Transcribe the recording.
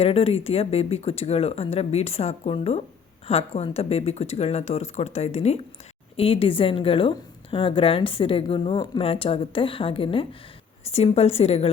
ಎರಡು ರೀತಿಯ ಬೇಬಿ ಕುಚ್ಚುಗಳು, ಅಂದರೆ ಬೀಡ್ಸ್ ಹಾಕ್ಕೊಂಡು ಹಾಕುವಂಥ ಬೇಬಿ ಕುಚ್ಚುಗಳನ್ನ ತೋರಿಸ್ಕೊಡ್ತಾ ಇದ್ದೀನಿ. ಈ ಡಿಸೈನ್ಗಳು ಗ್ರ್ಯಾಂಡ್ ಸೀರೆಗೂ ಮ್ಯಾಚ್ ಆಗುತ್ತೆ, ಹಾಗೆಯೇ ಸಿಂಪಲ್ ಸೀರೆಗಳು.